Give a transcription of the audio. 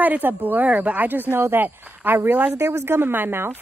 It's a blur, but I just know that I realized that there was gum in my mouth.